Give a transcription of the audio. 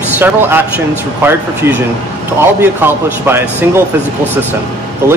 Several actions required for fusion to all be accomplished by a single physical system, the